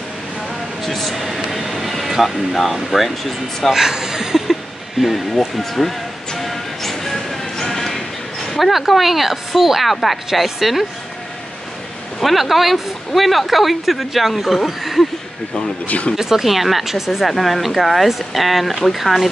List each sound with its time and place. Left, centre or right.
0.8 s speech: centre
3.7 s a sound: centre
5.0 s music: centre
8.5 s speech: centre
12.2 s speech: centre
15.9 s speech: left
16.2 s speech: centre